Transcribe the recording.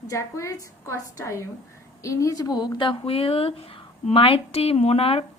Jacques Cousteau in his book The Whale Mighty Monarch.